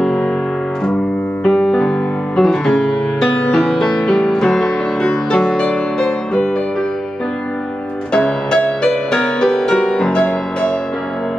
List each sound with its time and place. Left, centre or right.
0.0 s music: centre
1.4 s music: centre
8.5 s music: left